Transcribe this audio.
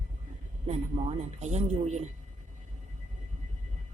นั่นน่ะหมอนั่นก็ยังอยู่อยู่นั่น